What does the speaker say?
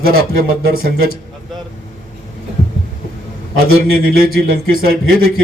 आपल्या मतदारसंघाचे खासदार आदरणीय निलेशजी लंके साहेब हे देखील.